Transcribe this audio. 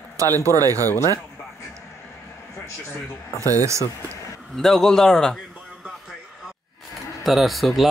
তালিম পুরোটাই খাইবো না? তাই দেখছো, দাও গোল দাঁড়া। তার চোখ।